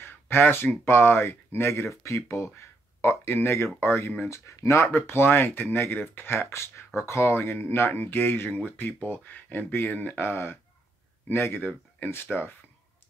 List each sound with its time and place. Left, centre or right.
0.0 s speech: left
2.0 s speech: left
4.2 s speech: left